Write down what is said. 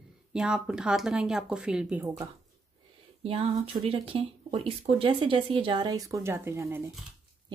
यहाँ आप हाथ लगाएंगे आपको फील भी होगा। यहाँ छुरी रखें और इसको जैसे जैसे ये जा रहा है इसको जाते जाने दें।